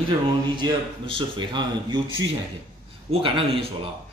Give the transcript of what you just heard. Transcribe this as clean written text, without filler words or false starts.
你这种理解是非常有局限性。我刚才跟你说了。